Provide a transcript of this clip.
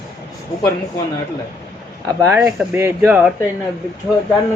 ઉપર મૂકવાના એટલે. આ બાળે કે બે જો અત્યારના 6 4.